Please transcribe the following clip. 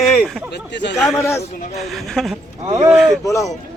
काय म्हणस? व्यवस्थित बोला हो.